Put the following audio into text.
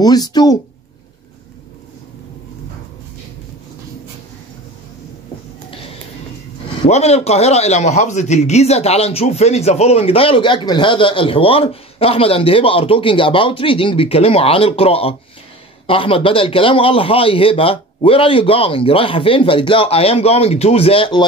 Used to. ومن القاهرة إلى محافظة الجيزة، تعال نشوف finish the following dialogue، أكمل هذا الحوار. أحمد and هبة are talking about reading، بيتكلموا عن القراءة. أحمد بدأ الكلام وقال hi هبة، where are you going؟ رايحة فين؟ فقالت لها I am going to the.